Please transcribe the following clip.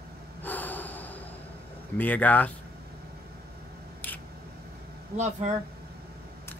Mia Goth. Love her.